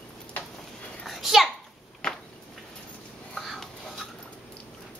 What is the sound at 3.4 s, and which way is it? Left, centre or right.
Writing, centre.